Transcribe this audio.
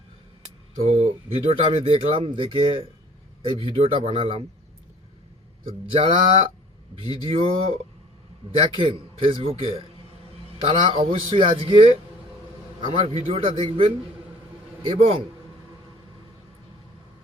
তো ভিডিওটা আমি দেখলাম, দেখে এই ভিডিওটা বানালাম। তো যারা ভিডিও দেখেন ফেসবুকে, তারা অবশ্যই আজকে আমার ভিডিওটা দেখবেন এবং।